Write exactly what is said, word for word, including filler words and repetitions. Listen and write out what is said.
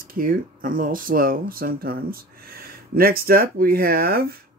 Cute. I'm a little slow sometimes. Next up, we have